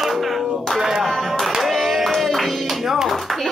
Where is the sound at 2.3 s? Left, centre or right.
Centre.